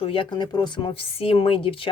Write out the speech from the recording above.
Як не просимо всі ми, дівчата.